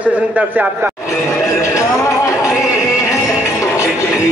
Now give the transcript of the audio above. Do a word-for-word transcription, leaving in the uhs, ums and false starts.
की तरफ से आपका।